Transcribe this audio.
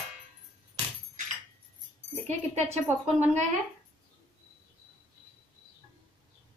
देखिए कितने अच्छे पॉपकॉर्न बन गए हैं।